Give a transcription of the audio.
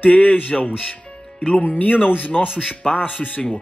Proteja-os, ilumina os nossos passos, Senhor.